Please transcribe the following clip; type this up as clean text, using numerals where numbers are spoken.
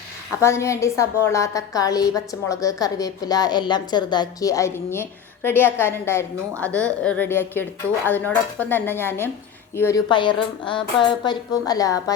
അപ്പോൾ അതിനുവേണ്ടി സബോള, തക്കാളി, പച്ചമുളക്, കറിവേപ്പില എല്ലാം ചെറുതാക്കി അരിഞ്ഞ് റെഡിയാക്കാനുണ്ടായിരുന്നു. അത് റെഡിയാക്കിയെടുത്തു. അതിനോടൊപ്പം തന്നെ ഞാൻ ഈ ഒരു പയറും പരിപ്പും അല്ല.